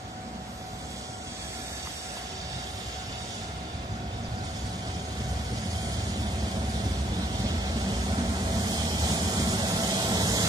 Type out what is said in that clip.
(no speech)